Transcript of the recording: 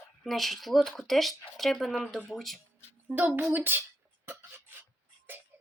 Значить, лодку теж треба нам добути. Добудь.